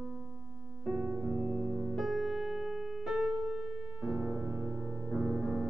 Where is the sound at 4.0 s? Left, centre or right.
Centre.